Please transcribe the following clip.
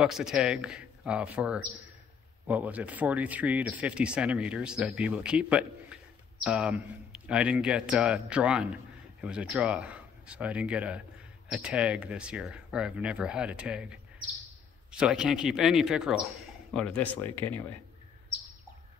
A tag for, what was it, 43 to 50 centimeters that I'd be able to keep, but I didn't get drawn. It was a draw, so I didn't get a tag this year, or I've never had a tag. So I can't keep any pickerel out of this lake anyway.